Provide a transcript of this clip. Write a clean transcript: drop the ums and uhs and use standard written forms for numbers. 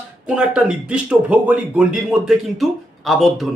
কোনো একটা নির্দিষ্ট ভৌগোলিক গণ্ডির মধ্যে কিন্তু আবদ্ধ।